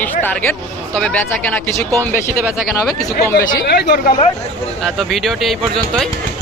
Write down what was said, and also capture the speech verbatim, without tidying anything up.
Target, তবে বেচা কেনা কিছু কম বেশিতে বেচা কেনা হবে, কিছু কম বেশি। আহ, তো ভিডিওটি এই পর্যন্তই।